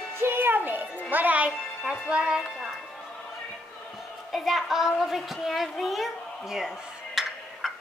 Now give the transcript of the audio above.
Pajamas. That's what I got. Is that all of the candy? Yes.